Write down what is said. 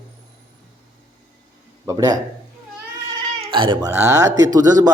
बाबड्या, अरे बाळा, ते तुझंच.